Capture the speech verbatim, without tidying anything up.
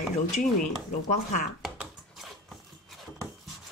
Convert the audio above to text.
揉均匀，揉光滑。